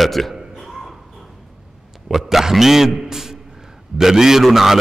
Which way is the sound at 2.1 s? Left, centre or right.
Centre.